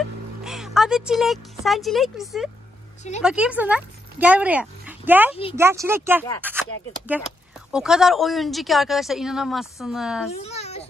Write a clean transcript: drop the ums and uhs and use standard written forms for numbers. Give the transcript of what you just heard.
Adı Çilek. Sen Çilek misin? Çilek. Bakayım sana. Gel buraya. Gel. Gel Çilek gel. Gel, gel kız. Gel. O kadar oyuncu ki arkadaşlar inanamazsınız.